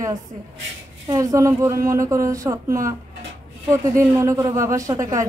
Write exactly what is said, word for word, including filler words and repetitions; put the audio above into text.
আছি। এর জন্য মনে করো সৎমা প্রতিদিন মনে করো বাবার সাথে কাজ।